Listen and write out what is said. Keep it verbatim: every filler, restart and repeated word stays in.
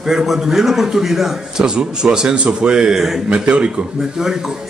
Pero cuando me dio la oportunidad... O sea, su, su ascenso fue eh, meteórico. Meteórico.